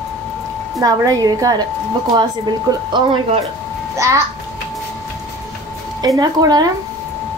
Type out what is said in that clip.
ना बनाइयो एह् घर, बकवास ऐ बिल्कुल। ओ my God, इन्ना कौड़ा ना।